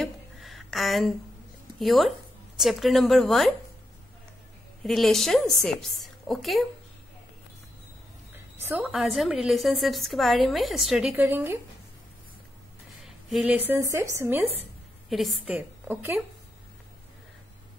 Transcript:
And your chapter number 1, relationships. Okay, so आज हम relationships के बारे में स्टडी करेंगे। रिलेशनशिप्स मीन्स रिश्ते। ओके।